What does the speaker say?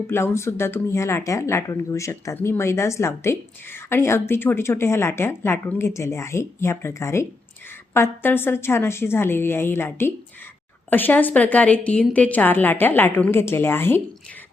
लावून सुद्धा तुम्ही ह्या लाट्या लाटून घेऊ शकतात. मी मैदाच लावते आणि अगदी छोटे छोटे ह्या लाट्या लाटून घेतलेल्या आहे. ह्या प्रकारे पातळसर छान अशी झालेली आहे ही लाटी. अशाच प्रकारे 3 ते 4 लाट्या लाटून घेतलेल्या आहे.